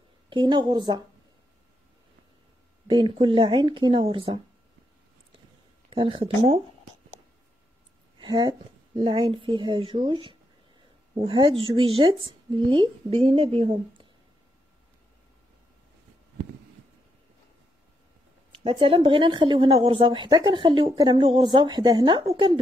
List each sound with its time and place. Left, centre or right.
0.3 s a woman's voice: centre
2.9 s speech: centre
5.9 s speech: right
8.2 s speech: centre
18.5 s speech: right